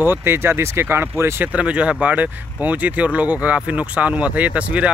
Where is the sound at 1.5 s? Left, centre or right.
Centre.